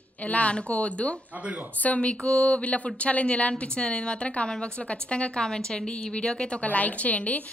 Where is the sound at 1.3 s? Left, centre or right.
Right.